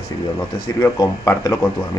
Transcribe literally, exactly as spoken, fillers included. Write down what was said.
Sirvió, no te sirvió, compártelo con tus amigos.